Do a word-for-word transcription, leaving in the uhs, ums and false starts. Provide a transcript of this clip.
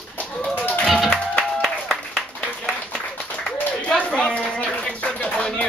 You guys are awesome. It's like extra.